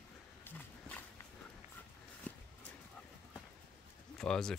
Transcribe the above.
Pause.